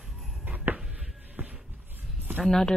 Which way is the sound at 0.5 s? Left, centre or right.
Right.